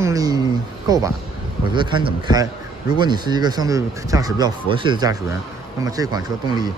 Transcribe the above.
动力够吧？我觉得看你怎么开。如果你是一个相对驾驶比较佛系的驾驶员，那么这款车动力。